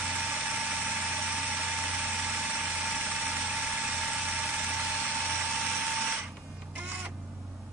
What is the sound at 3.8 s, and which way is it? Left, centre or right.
Ratchet, centre.